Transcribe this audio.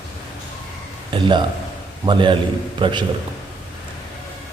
എല്ലാ മലയാളി പ്രേക്ഷകർക്കും.